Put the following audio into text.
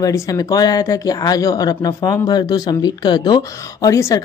से हमें कॉल आया था कि आ जाओ और अपना फॉर्म भर दो, सबमिट कर दो। और ये सरकार।